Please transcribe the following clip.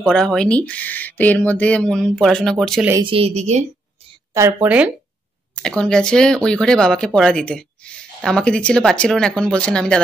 করা হয়নি। তো এর মধ্যে মন পড়াশোনা করছিল এই যে এইদিকে, তারপরে এখন গেছে ওই ঘরে বাবাকে পড়া দিতে। আমাকে দিচ্ছিল, পাচ্ছিল না, এখন বলছেন আমি দাদা।